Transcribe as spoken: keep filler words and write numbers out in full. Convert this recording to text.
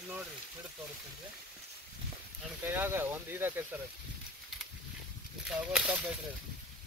ನೋಡ್ರಿ, ಹಿಡಿದು ತೋರಿಸ್ತೀನಿ ರೀ. ನನ್ನ ಕೈಯಾಗ ಒಂದು ಇದಾಕೈತೆ ಸರ್, ಸಾಗೋ ಕಬ್ಬು ಐತ್ರಿ.